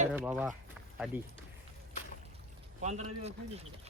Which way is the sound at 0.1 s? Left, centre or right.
Centre.